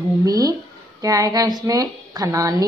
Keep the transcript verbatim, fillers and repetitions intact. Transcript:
भूमि, क्या आएगा इसमें? खनानी।